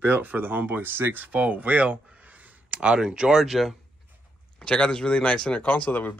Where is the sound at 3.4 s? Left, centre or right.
Centre.